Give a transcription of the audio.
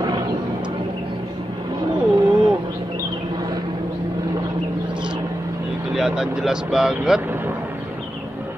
Ini kelihatan jelas banget.